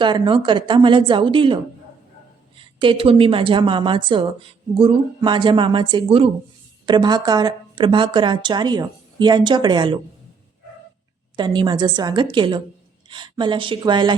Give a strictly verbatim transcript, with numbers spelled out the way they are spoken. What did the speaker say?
न करता मला जाऊ दिलं. तेथून मी माझ्या मामाचं गुरु माझ्या मामाचे गुरु प्रभाकार प्रभाकराचार्य यांच्याकडे आलो. त्यांनी माझं स्वागत केलं. मला शिकवायला.